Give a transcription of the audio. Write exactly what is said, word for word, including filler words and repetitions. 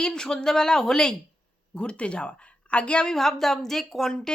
সন্ধ্যেবেলা হলেই ঘুরতে যাওয়া। আগে আমি ভাবতাম যে কন্টেন্ট।